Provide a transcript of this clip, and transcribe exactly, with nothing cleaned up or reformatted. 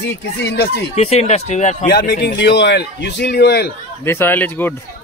Kisi industry. Kisi industry we are from. We are making Leo oil. You see Leo oil. This oil is good.